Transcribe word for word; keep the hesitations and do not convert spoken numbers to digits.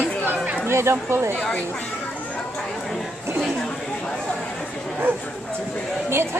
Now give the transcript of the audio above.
Nia, don't pull it, please. Nia,